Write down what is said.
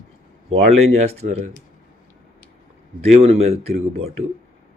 వాళ్ళు ఏం చేస్తున్నారు? దేవుని మీద తిరుగుబాటు.